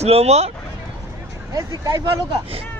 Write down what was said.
Slow-mo.